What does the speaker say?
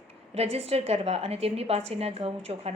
Register કરવા અને તેમની પાસેના ઘઉં, ચોખાના.